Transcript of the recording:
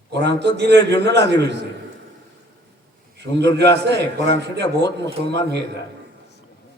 কোরআন তো দিলের জন্য নাজিল হয়েছে, সৌন্দর্য আছে কোরআন শুনে বহুত মুসলমান হয়ে যায়।